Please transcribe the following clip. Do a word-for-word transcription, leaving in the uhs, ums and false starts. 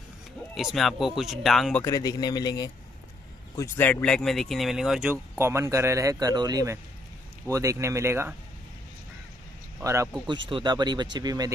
इसमें आपको कुछ डांग बकरे देखने मिलेंगे, कुछ रेड ब्लैक में देखने मिलेंगे और जो कॉमन कलर है करौली में वो देखने मिलेगा। और आपको कुछ तोतापरी बच्चे भी मैं।